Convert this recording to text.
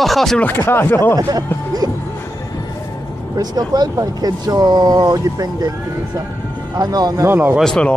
Si è bloccato. Questo qua è il parcheggio dipendenti, mi sa. Ah no, no. No, no, questo no.